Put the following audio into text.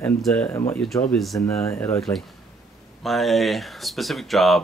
And what your job is at Oakley. My specific job